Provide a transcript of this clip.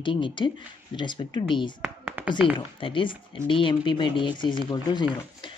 It with respect to d 0, that is dmp by dx is equal to 0.